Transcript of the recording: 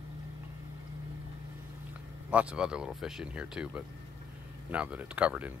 Lots of other little fish in here too, but now that it's covered in